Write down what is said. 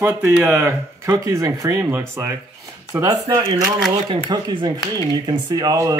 What the cookies and cream looks like. So that's not your normal looking cookies and cream. You can see all